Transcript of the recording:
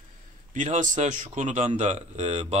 Bilhassa şu konudan da